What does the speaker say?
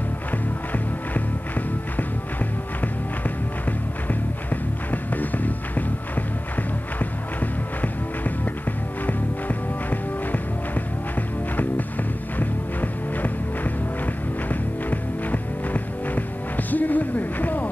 Sing it with me, come on.